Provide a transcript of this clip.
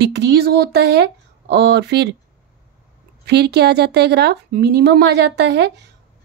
Decrease होता है और फिर क्या आ जाता है, ग्राफ मिनिमम आ जाता है।